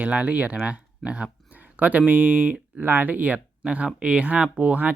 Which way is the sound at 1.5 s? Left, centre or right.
Right.